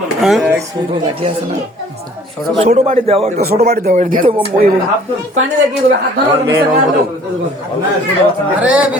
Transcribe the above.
হ্যাঁ, ছোট বাড়ি দাও, একটা ছোট বাড়ি দাও, দিতে। আরে।